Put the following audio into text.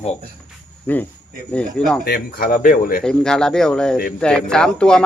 6 นี่นี่พี่น้อง เต็มคาราเบลเลย เต็มคาราเบลเลย เต็ม แตก เต็ม สามตัว